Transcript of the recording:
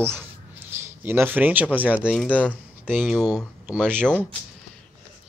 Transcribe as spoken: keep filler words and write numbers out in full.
E na frente, rapaziada, ainda tem o, o Magion.